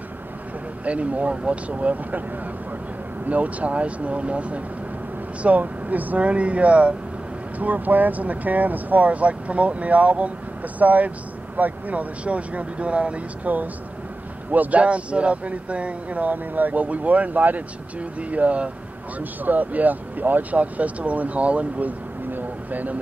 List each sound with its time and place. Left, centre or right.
0.8 s speech: right
3.3 s speech: right